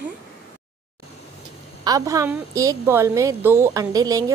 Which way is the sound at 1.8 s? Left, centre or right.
Centre.